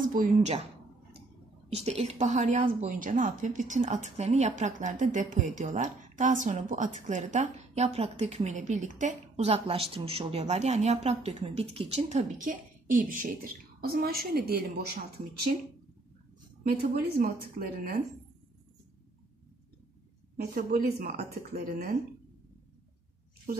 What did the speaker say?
Boyunca, işte ilkbahar yaz boyunca ne yapıyor? Bütün atıklarını yapraklarda depo ediyorlar. Daha sonra bu atıkları da yaprak dökümüyle birlikte uzaklaştırmış oluyorlar. Yani yaprak dökümü bitki için tabii ki iyi bir şeydir. O zaman şöyle diyelim boşaltım için. Metabolizma atıklarının.